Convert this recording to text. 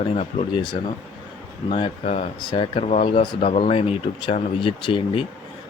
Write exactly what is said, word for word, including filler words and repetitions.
నేను అప్లోడ్ చేశాను. నా యొక్క Shekhar వాల్గాస్ double nine YouTube channel visit చేయండి.